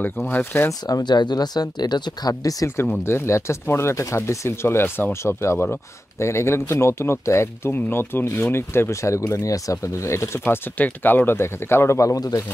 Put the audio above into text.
আলাইকুম। Hi friends, আমি জাহিদুল হাসান। এটা হচ্ছে খাড্ডি সিল্কের মধ্যে লেটেস্ট মডেল একটা খাড্ডি সিল্ক চলে আসছে আমার শপে আবারও। দেখেন এগুলো কিন্তু নতুনত্ব, একদম নতুন ইউনিক টাইপের শাড়িগুলো নিয়ে আসছে আপনাদের জন্য। এটা হচ্ছে ফার্স্টেরটা একটা কালোটা দেখাচ্ছে, কালোটা ভালো মতো দেখেন।